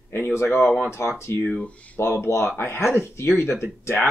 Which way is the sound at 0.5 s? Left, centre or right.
Centre.